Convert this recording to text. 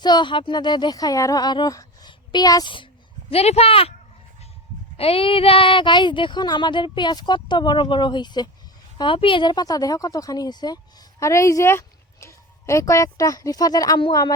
So আপনাদের দেখাই আরো আরো পেঁয়াজ। জেরিফা, এই রে গাইস দেখুন আমাদের পেঁয়াজ কত বড় বড় হয়েছে। পেঁয়াজের পাতা দেখো কতখানি হয়েছে। আর এই যে এই কয়েকটা রিফাতের আম্মু আমার।